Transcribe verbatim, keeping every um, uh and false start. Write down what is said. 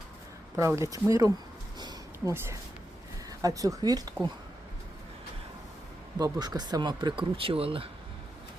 Правлять миром. Ось. А цю хвіртку бабушка сама прикручувала.